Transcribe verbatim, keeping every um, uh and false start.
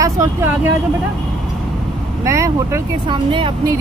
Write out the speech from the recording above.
क्या सोचते हो? आगे आ जाओ बेटा। मैं होटल के सामने अपनी।